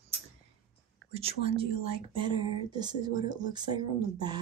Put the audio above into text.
Which one do you like better? This is what it looks like from the back.